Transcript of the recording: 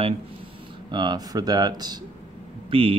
For that B.